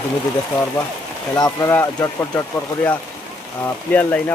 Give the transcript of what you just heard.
ইতিমধ্যে দেখতে পারবা খেলা। আপনারা জটপট জটপট করিয়া প্লেয়ার লাইন।